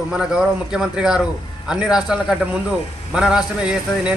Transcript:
మన గౌరవ ముఖ్యమంత్రి గారు అన్ని రాష్ట్రాల కంటే ముందు మన రాష్ట్రమే చేస్తుంది. నేను.